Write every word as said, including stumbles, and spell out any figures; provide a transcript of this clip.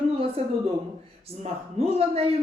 Повернулася додому, змахнула нею.